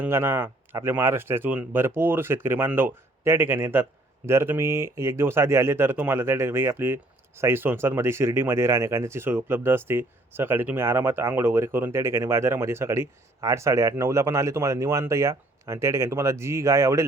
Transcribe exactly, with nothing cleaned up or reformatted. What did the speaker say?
तेलंगणा, आपल्या महाराष्ट्रातून भरपूर शेतकरी बांधव त्या ठिकाणी येतात. जर तुम्ही एक दिवस आधी आले तर तुम्हाला त्या ठिकाणी आपली साई संस्थांमध्ये शिर्डीमध्ये राहण्याखाण्याची सोय उपलब्ध असते. सकाळी तुम्ही आरामात आंघोळ वगैरे करून त्या ठिकाणी बाजारामध्ये सकाळी आठ, साडेआठ, नऊला पण आले, तुम्हाला निवांत या आणि त्या ठिकाणी तुम्हाला जी गाय आवडेल.